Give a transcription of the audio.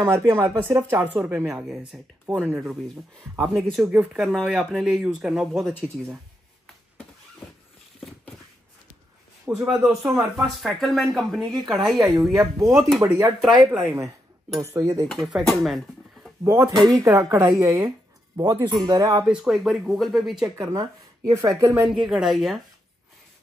MRP हमारे पास सिर्फ 400 रुपये में आ गया है सेट, 400 रुपीज़ में। आपने किसी को गिफ्ट करना हो या अपने लिए यूज़ करना हो, बहुत अच्छी चीज़ है। उसके बाद दोस्तों हमारे पास फैकलमैन कंपनी की कढ़ाई आई हुई है, बहुत ही बढ़िया ट्राई प्लाई में। दोस्तों ये देखिए फैकलमैन, बहुत हैवी कढ़ाई है ये, बहुत ही सुंदर है। आप इसको एक बार गूगल पे भी चेक करना, ये फैकलमैन की कढ़ाई है।